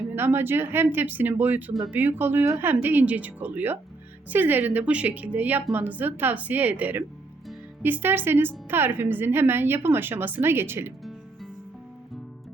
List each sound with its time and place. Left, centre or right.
0.2 s a woman's voice: right